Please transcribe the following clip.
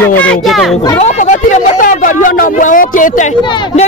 Gũkũ gũtirĩ mũtongoria ona ũmwe ũkĩte. Nĩ.